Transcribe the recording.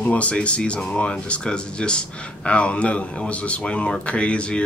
I'm gonna say season 1 just because it just, I don't know, it was just way more crazier.